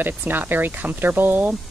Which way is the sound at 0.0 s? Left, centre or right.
Right.